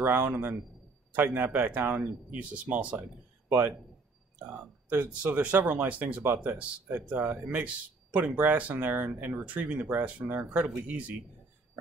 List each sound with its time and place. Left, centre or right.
0.0 s speech: right
4.9 s speech: centre